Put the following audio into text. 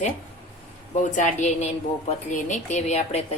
બહુ જાડી નહીં, બહુ પતલી નહીં, તેવી આપણે.